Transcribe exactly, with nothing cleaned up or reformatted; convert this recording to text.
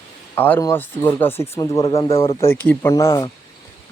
ஆறு மாதத்துக்கு ஒருக்கா, சிக்ஸ் மந்த்துக்கு ஒருக்கா அந்த உரத்தை கீப் பண்ணால்.